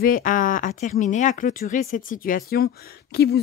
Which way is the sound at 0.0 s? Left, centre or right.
Left.